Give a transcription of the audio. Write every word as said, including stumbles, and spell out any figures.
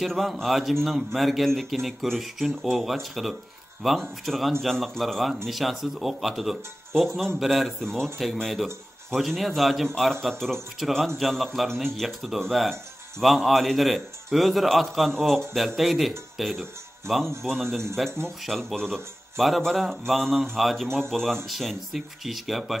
Vang hajimning merganligini ko'rish uchun ovga chiqadi. Vang uchirgan jonliqlarga nishonsiz o'q otadi. O'qning birarsimu tegmaydi. Xo'janiyoz hojim orqa turib uchirgan jonliqlarni yiqitadi va Vang oliylari o'zlari otgan o'q dal tegdi deydi. Vang bundan bakmu xushal bo'ladi. Bara-bara Vangning hojimga bo'lgan ishonchi kuchayishga.